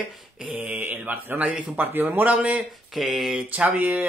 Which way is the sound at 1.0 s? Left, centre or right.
Right.